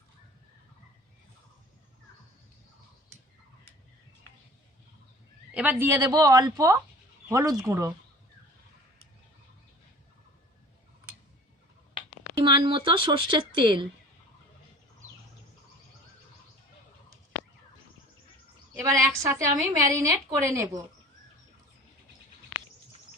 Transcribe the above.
এবার দিয়ে দেব অল্প হলুদ গুঁড়ো, পরিমাণ মতো সর্ষের তেল। এবার একসাথে আমি ম্যারিনেট করে নেব।